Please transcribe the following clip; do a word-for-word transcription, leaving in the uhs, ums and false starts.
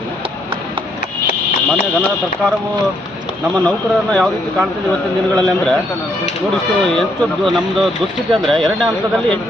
ಮೊನ್ನೆ ಘನ ಸರ್ಕಾರವು ನಮ್ಮ ನೌಕರರನ್ನು ಯಾವ ರೀತಿ ಕಾಣ್ತಿದೆ ಇವತ್ತಿನ ದಿನಗಳಲ್ಲಿ ಅಂದರೆ, ನೋಡಿ, ಇಷ್ಟು ಹೆಚ್ಚು ದು- ನಮ್ಮದು ದುಸ್ಥಿತಿ ಅಂದರೆ ಎರಡನೇ ಹಂತದಲ್ಲಿ.